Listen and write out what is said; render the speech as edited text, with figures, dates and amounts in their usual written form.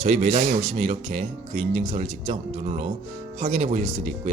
저희 매장에 오시면 이렇게 그 인증서를 직접 눈으로 확인해 보실 수도 있고요.